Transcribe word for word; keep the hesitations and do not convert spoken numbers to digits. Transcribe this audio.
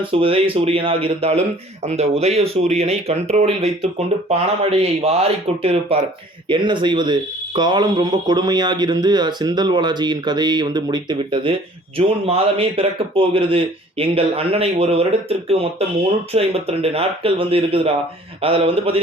உதய சூரியனாக இருந்தாலும் அந்த உதய சூரியனை கண்ட்ரோலில் வைத்துக்கொண்டு பணமழையை வாரி கொட்டிருப்பார். என்ன செய்வது, காலம் ரொம்ப கொடுமையாக இருந்து செந்தில் பாலாஜியின் கதையை வந்து முடித்து விட்டது. ஜூன் மாதமே பிறக்கப் போகிறது. எங்கள் அண்ணனை ஒரு வருடத்திற்கு மொத்தம் முன்னூற்று ஐம்பத்தி ரெண்டு நாட்கள் வந்து இருக்குதுடா. அதில் வந்து பார்த்தீங்கன்னா.